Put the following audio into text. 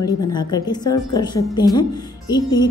बड़ी बना करके सर्व कर सकते हैं। एक तो ये।